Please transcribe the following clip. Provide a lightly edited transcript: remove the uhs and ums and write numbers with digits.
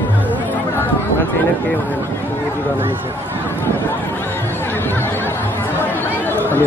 मान्छे हिँडेर केही हुँदैन, यति गर्न मिल्छ। अनि।